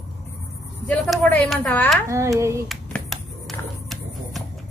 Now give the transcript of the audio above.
జీలకర్ర కూడా వేయమంటావా? వేయి.